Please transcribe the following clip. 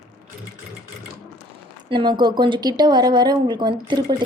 நம்ம கொஞ்சம் கிட்ட வர வர உங்களுக்கு வந்து திருப்புறதுக்கு.